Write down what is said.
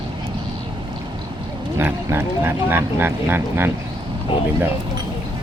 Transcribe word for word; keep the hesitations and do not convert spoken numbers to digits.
นั่นนั่นนั่นนั่นนั่นนั่นนั่นโดดอีกแล้ว